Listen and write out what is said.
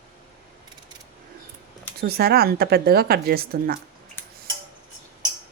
చూసారా, అంత పెద్దగా కట్ చేస్తున్నా.